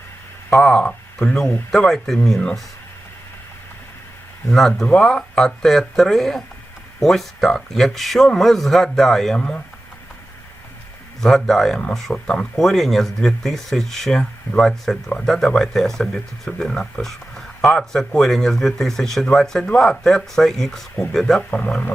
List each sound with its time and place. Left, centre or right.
0.5 s speech: centre
0.8 s speech: centre
1.7 s speech: centre
4.5 s speech: centre
11.2 s speech: centre
21.5 s speech: centre